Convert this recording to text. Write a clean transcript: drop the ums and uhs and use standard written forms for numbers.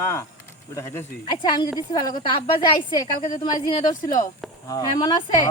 ওটা খাইতেছি। আচ্ছা আমি যদি দিছি ভালো কথা, আব্বা যে আইছে কালকে যে তোমার জিনে ধরছিল, হ্যাঁ মনে আছে?